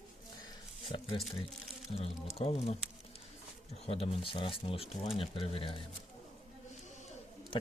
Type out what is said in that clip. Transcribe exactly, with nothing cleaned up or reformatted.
Все, пристрій розблоковано. Проходимо зараз налаштування, перевіряємо.